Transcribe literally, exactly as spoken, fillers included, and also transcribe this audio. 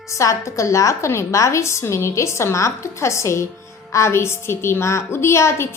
સાત કલાક અને બાવીસ મિનિટે સમાપ્ત થશે. આવી સ્થિતિમાં ઉદયાતિથિ.